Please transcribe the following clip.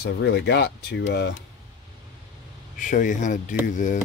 I've really got to show you how to do this.